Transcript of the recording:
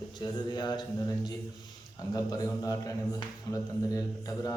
செருரியார் சின்னரஞ்சி அங்கப்பறை கொண்டாற்ற அணிவு தந்தலியல் Pattapiran.